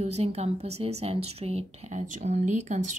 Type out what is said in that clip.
Using compasses and straight edge only, construct.